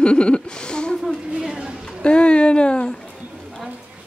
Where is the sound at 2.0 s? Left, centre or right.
Left.